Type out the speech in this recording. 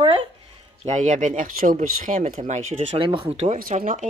Ja, jij bent echt zo beschermend, hè, meisje. Dus alleen maar goed, hoor. Zal ik nou